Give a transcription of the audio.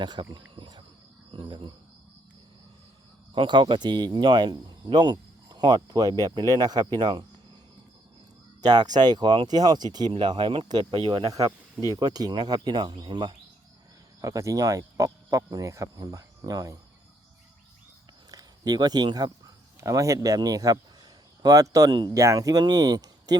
นะครับนี่ครับนี่แบบนี้ ของเขาก็สิย่อยลงฮอดถ้วยแบบนี้เลยนะครับ พี่น้อง จากใส่ของที่เฮาสิทิมแล้วให้มันเกิดประโยชน์นะครับ ดีกว่าทิ้งนะครับ พี่น้องเห็นบ่ เขาก็สิย่อยป๊อกป๊อกแบบนี้ครับเห็นบ่ย่อย ดีกว่าทิ้งครับ เอามาเฮ็ดแบบนี้ครับ เพราะว่าต้นยางที่มันมีที่